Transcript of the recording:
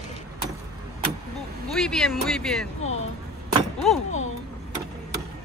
Muy bien, muy bien. 오.